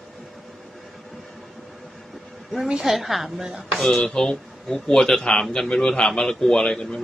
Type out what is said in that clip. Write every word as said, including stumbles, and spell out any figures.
ไม่มีใครถามเลยอะ เออเขาเขากลัวจะถามกันไม่รู้ถามมาแล้วกลัวอะไรกันไม่รู้